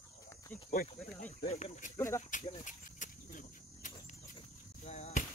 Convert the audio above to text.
Voy. Lunes, ¿verdad? Viernes.